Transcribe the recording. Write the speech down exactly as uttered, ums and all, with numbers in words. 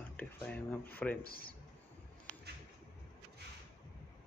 Seventy five mm frames.